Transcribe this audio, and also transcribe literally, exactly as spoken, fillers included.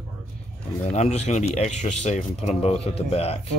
And then I'm just gonna be extra safe and put them both at the back.